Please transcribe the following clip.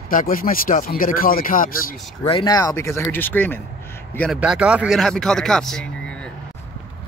Back away from my stuff. I'm gonna call the cops right now because I heard you screaming. You're gonna back off or you're gonna have me call the cops?